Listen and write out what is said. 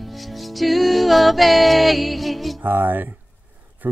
To obey him. Hi.